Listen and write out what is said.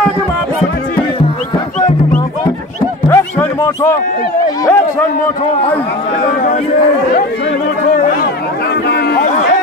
Action moto! Action moto! Action moto!